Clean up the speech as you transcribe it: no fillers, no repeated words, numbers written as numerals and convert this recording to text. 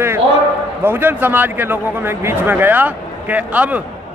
बहुजन समाज के लोगों को मैं बीच में गया कि अब।